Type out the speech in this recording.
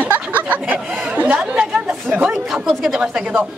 ね、なんだかんだすごい格好つけてましたけど。